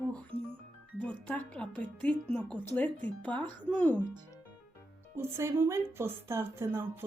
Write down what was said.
Кухню, бо так апетитно котлети пахнуть. У цей момент поставте нам.